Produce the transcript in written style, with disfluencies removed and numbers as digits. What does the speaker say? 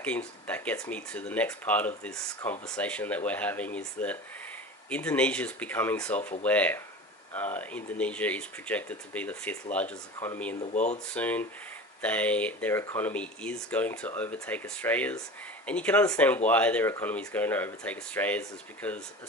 That gets me to the next part of this conversation that we're having, is that Indonesia is becoming self-aware. Indonesia is projected to be the fifth largest economy in the world soon. Their economy is going to overtake Australia's, and you can understand why their economy is going to overtake Australia's, is because